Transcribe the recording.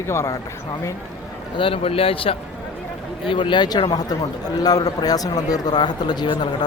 മാറാകട്ടെ. ആമീൻ. ഏതായാലും വെള്ളിയാഴ്ച, ഈ വെള്ളിയാഴ്ചയുടെ മഹത്വം കൊണ്ട് എല്ലാവരുടെ പ്രയാസങ്ങളും തീർത്ത് റാഹത്തുള്ള ജീവൻ നൽകട്ടെ.